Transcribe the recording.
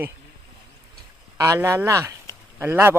Alala. Ala.